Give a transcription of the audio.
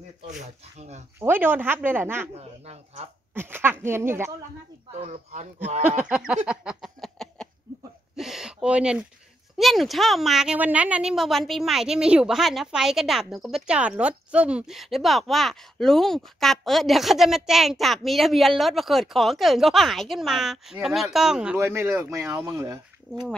นี่ต้นหลายตังค์นะ โอ้ยโดนทับเลยเหรอน่ะ นั่งทับ หักเงินอีกแล้ว ต้นละ50 บาท ต้นละพันกว่า โอ้ยเนี่ยหนูชอบมาไงวันนั้นนะนี่มาวันปีใหม่ที่ไม่อยู่บ้านนะไฟก็ดับหนูก็มาจอดรถซุ่มแล้วบอกว่าลุงกลับเออเดี๋ยวเขาจะมาแจ้งจับมีทะเบียนรถมาเกิดของเกิดก็หายขึ้นมา เนี่ย เขามีกล้องอะ รวยไม่เลิกไม่เอามั่งเหรอ นี่